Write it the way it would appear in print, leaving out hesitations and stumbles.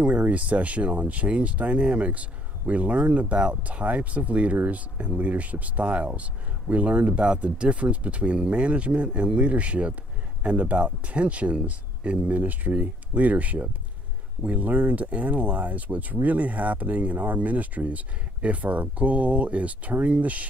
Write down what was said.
January session on Change Dynamics, we learned about types of leaders and leadership styles. We learned about the difference between management and leadership and about tensions in ministry leadership. We learned to analyze what's really happening in our ministries if our goal is turning the